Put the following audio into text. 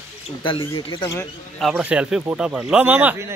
ઉતાર લીધી એટલે તમે. આપણે સેલ્ફી ફોટા પર લો મામા.